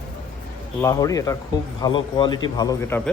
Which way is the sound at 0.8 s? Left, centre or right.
Centre.